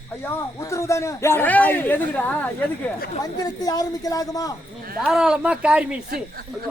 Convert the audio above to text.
ஐயா உத்தரவு தானே? எதுக்குடா எதுக்கு? மந்திரத்தை ஆரம்பிக்கலாகுமா? நீ தாராளமா கார்மிசி.